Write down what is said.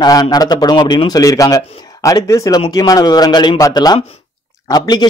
நடத்தப்படும் அப்படின்னு சொல்லியிருக்காங்க. அடுத்து சில முக்கியமான விவரங்களையும் பார்த்தலாம். அப்ளிகேஷன்.